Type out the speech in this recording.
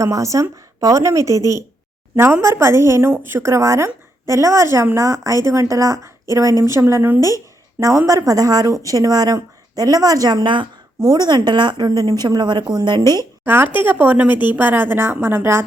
మాసం పౌర్ణమి తేదీ నవంబర్ 15 శుక్రవారం తెల్లవారుజామున 5:20 నుండి నవంబర్ 16 శనివారం తెల్లవారుజామున 3:02 వరకు ఉందండి. కార్తీక పౌర్ణమి దీపారాధన మనం రాత్రి.